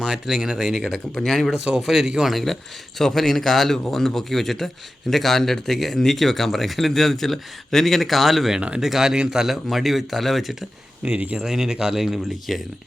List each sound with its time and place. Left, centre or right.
0.0 s speech: centre
1.1 s a man's voice: centre
1.6 s speech: centre
3.0 s a man's voice: centre
9.6 s speech: centre
11.0 s speech: right
11.4 s speech: centre